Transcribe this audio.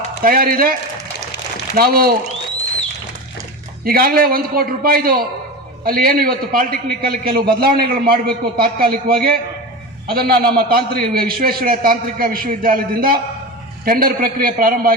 ತಯಾರಿದೆ. ನಾವು ಈಗಾಗಲೇ 1 ಕೋಟಿ ರೂಪಾಯಿದು ಅಲ್ಲಿ ಏನು ಇವತ್ತು ಪಾಲಿಟೆಕ್ನಿಕ್ಕಲ್ಲಿ ಕೆಲವು ಬದಲಾವಣೆಗಳು ಮಾಡಬೇಕು ತಾತ್ಕಾಲಿಕವಾಗಿ, ಅದನ್ನು ನಮ್ಮ ವಿಶ್ವೇಶ್ವರ ತಾಂತ್ರಿಕ ವಿಶ್ವವಿದ್ಯಾಲಯದಿಂದ ಟೆಂಡರ್ ಪ್ರಕ್ರಿಯೆ ಪ್ರಾರಂಭ.